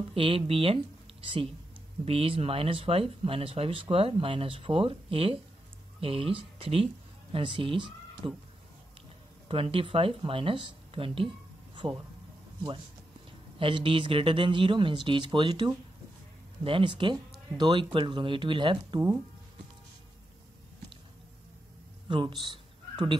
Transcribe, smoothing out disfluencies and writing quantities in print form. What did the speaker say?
A, B and C. B is minus 5, minus 5 square, minus 4, A is 3 and C is 2. 25 minus 24, 1. As d is greater than 0 means d is positive, then इसके दो equal root होंगे. It will have two roots. To